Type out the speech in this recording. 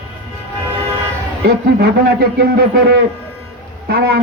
একটি ঘটনাকে কেন্দ্র করে তারা।